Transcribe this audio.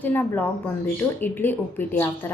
ಇವತ್ತಿನ ಬ್ಲಾಗ್ ಬಂದುಬಿಟ್ಟು ಇಡ್ಲಿ ಉಪ್ಪಿಟ್ಟು ಯಾವ ಥರ.